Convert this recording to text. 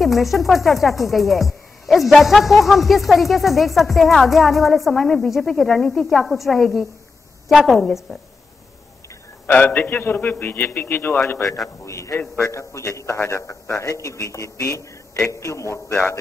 के मिशन पर चर्चा की गई है। इस बैठक को हम किस तरीके से देख सकते हैं? आगे आने वाले समय में बीजेपी की रणनीति क्या कुछ रहेगी, क्या कहेंगे इस पर? देखिए सुरभि, बीजेपी की जो आज बैठक हुई है, इस बैठक को यही कहा जा सकता है कि BJP active mode पे आ गई।